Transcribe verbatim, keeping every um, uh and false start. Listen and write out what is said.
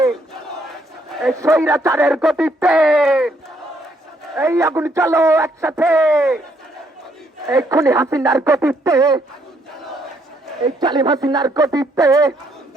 এই স্বৈরাচারের গতিতে, এই আগুন চলো একসাথে, এই খুনি হাসিনার গতিতে, এই জালিম হাসিনার গতিতে।